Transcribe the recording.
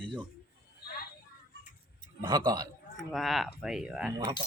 જો મહાકાલ. વાહ ભાઈ વાહ. મહાકાલ.